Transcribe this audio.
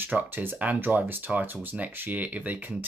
Constructors and drivers titles next year if they continue.